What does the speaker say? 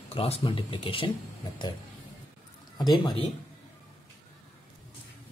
Cross multiplication method. அதே மாதிரி.